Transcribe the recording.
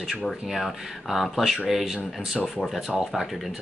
that you're working out, plus your age and so forth. That's all factored into